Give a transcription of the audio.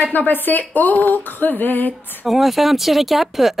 Maintenant passer aux crevettes. Alors, on va faire un petit récap.